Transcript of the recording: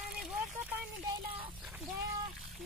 आम्ही बोरचं पाणी द्यायला.